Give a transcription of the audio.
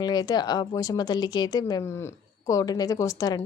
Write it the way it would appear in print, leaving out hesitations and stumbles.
అయితే ఆ పోచమ్మ తల్లికి అయితే మేము కోడిని అయితే కోస్తారండి.